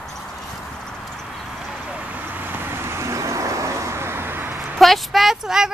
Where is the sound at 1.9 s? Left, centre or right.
Right.